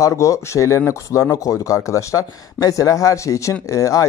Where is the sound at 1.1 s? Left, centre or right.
Left.